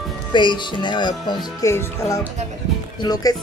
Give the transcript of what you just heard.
Peixe, né? É o pão de queijo que ela enlouqueceu.